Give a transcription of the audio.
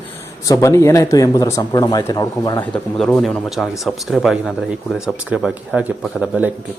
So ಬನ್ನಿ, ಏನಾಯಿತು ಎಂಬುದರ ಸಂಪೂರ್ಣ ಮಾಹಿತಿ ನೋಡ್ಕೊಂಬರೋಣ. ಇದಕ್ಕೂ ಮೊದಲು ನೀವು ನಮ್ಮ ಚಾನಲ್ಗೆ ಸಬ್ಸ್ಕ್ರೈಬ್ ಆಗಿಲ್ಲ ಅಂದರೆ ಈ ಕೂಡಲೇ ಸಬ್ಸ್ಕ್ರೈಬ್ ಆಗಿ, ಹಾಗೆ ಪಕ್ಕದ bell icon click.